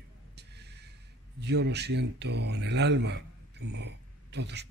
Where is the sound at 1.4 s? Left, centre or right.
Right.